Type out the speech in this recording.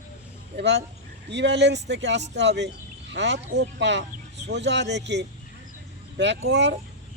এবার ইব্যালেন্স থেকে আসতে হবে। হাত ও পা সোজা রেখে ব্যাকওয়ার্ড।